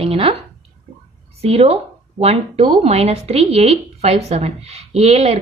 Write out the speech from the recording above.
பார்த்தீங்கன்னா 0 1 2 -3 8 5 7. ஏல.